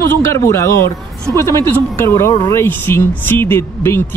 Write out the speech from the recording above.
Un carburador, supuestamente es un carburador Racing, sí, de 20.